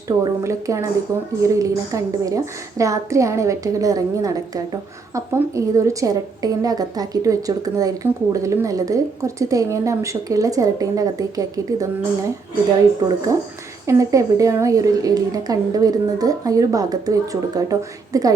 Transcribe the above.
Store റൂമിലൊക്കെയാണ് അധികവും ഈ ഒരു എലീനെ കണ്ടുവരിക. രാത്രിയാണ് ഇവറ്റകൾ ഇറങ്ങി നടക്കുക കേട്ടോ. അപ്പം ഇതൊരു ചിരട്ടേന്റെ അകത്താക്കിയിട്ട് വെച്ച് കൊടുക്കുന്നതായിരിക്കും കൂടുതലും നല്ലത്. കുറച്ച് തേങ്ങേന്റെ അംശമൊക്കെയുള്ള ചിരട്ടേന്റെ അകത്തേക്കാക്കിയിട്ട് ഇതൊന്നിങ്ങനെ വിതറി ഇട്ട് കൊടുക്കുക. എന്നിട്ട് എവിടെയാണോ ഈ ഒരു എലീനെ കണ്ടുവരുന്നത് ആ ഒരു ഭാഗത്ത് വെച്ച് കൊടുക്കുക കേട്ടോ. ഇത്.